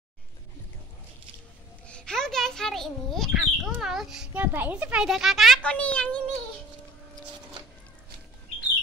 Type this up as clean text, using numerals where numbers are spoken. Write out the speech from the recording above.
Halo guys, hari ini aku mau nyobain sepeda kakakku nih yang ini.